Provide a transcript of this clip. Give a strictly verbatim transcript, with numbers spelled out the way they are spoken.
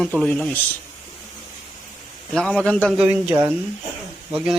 Tuloy yung langis. Pinakamagandang gawin dyan, huwag nyo na.